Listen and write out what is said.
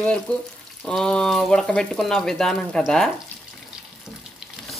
వరకు ఉడకబెట్టుకున్న విధానం కదా.